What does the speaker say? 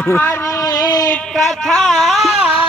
हरि कथा।